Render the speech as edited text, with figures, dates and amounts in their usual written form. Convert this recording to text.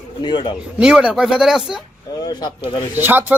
New adult. New adult. কয় ফেদারে আছে? 7 feather হয়েছে। 7।